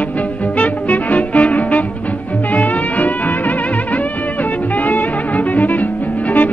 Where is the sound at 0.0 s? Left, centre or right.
Left.